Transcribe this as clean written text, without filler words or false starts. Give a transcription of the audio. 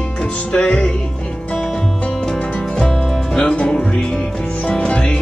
Can stay. Memories remain.